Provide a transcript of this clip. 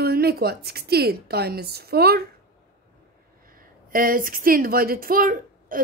Will make what? 16 times 4, 16 divided 4.